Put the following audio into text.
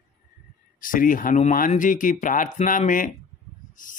श्री हनुमान जी की प्रार्थना में।